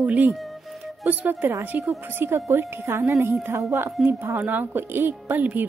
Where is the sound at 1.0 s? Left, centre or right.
Right.